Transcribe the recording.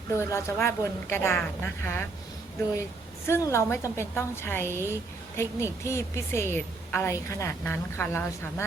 โดยเราจะวาดบนกระดาษนะคะ โดยซึ่งเราไม่จำเป็นต้องใช้ เทคนิคที่พิเศษอะไรขนาดนั้นค่ะ เราสามารถ